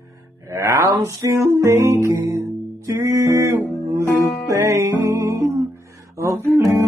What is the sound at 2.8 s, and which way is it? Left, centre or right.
Music, right.